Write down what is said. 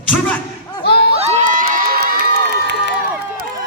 출발!